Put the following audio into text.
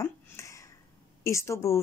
И чтобы